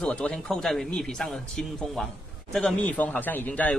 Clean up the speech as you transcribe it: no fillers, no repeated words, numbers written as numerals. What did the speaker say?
是我昨天扣在蜜脾上的新蜂王，这个蜜蜂好像已经在。